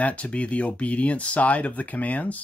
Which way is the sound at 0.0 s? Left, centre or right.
Left.